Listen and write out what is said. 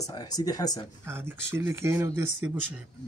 صحيح سيدي حسن. هذيك الشيء اللي كاين وديال السي بوشعيب.